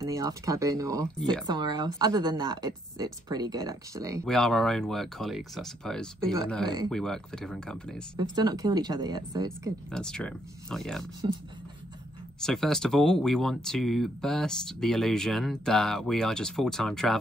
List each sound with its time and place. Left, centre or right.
0.0 s speech: centre
4.2 s speech: centre
6.6 s speech: centre
6.9 s speech: centre
8.2 s speech: centre
9.8 s speech: centre
12.4 s speech: centre